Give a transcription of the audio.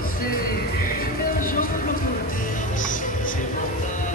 Eu juro por Deus, se voltar.